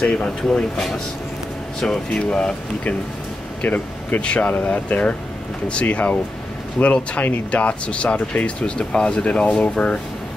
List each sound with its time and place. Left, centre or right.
0.7 s speech: centre; by 3.0 s left
3.6 s speech: left; by 9.9 s centre